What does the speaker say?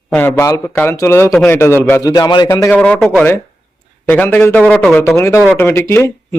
Bulb current চলে যাবে তখন এটা জ্বলবে। আর যদি আমার এখান থেকে আবার অটো করে, এখান থেকে যদি আবার অটো করে, তখন কিন্তু আবার অটোমেটিকলি।